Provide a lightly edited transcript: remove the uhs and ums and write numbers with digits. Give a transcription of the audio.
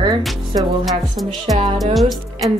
So we'll have some shadows. And